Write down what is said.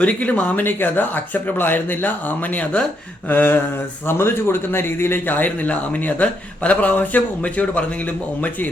ഒരിക്കലും ആമിനയ്ക്ക് അത് അക്സെപ്റ്റബിൾ ആയിരുന്നില്ല. ആമിനെ അത് സമ്മതിച്ചു കൊടുക്കുന്ന രീതിയിലേക്കായിരുന്നില്ല. ആമിനി അത് പല പ്രാവശ്യം ഉമ്മച്ചിയോട് പറഞ്ഞെങ്കിലും ഉമ്മച്ചി